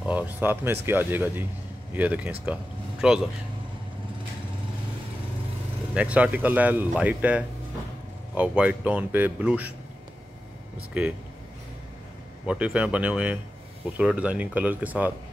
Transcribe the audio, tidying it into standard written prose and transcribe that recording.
और साथ में इसके आ जाएगा जी, ये देखें इसका trouser. Next article है, लाइट है और वाइट टोन पे ब्लू इसके मोटिफ हैं बने हुए हैं, खूबसूरत डिज़ाइनिंग कलर के साथ।